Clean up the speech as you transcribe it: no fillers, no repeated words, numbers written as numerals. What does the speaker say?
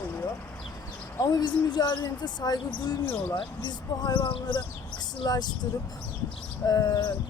Oluyor. Ama bizim mücadelemize saygı duymuyorlar. Biz bu hayvanları kısırlaştırıp